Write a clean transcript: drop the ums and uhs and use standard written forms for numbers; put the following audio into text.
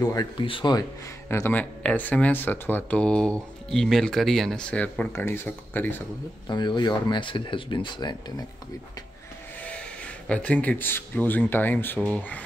Art piece હોય એને તમે SMS અથવા તો ઈમેલ કરી અને શેર પણ કરી શકો છો. તમે જો, "Your message has been sent" અને quit. I think it's closing time, so.